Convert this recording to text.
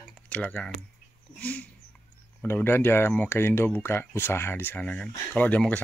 Kecelakaan. Mudah-mudahan dia mau ke Indo buka usaha di sana kan. Kalau dia mau ke